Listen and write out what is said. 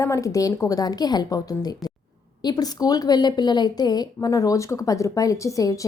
మనకి దేనికి ఒకదానికి హెల్ప్ అవుతుంది. ఇప్పుడు స్కూల్కి వెళ్ళే పిల్లలైతే మనం రోజుకు ఒక 10 రూపాయలు ఇచ్చి సేవ్.